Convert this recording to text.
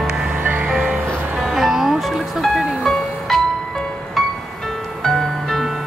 Oh, she looks so pretty.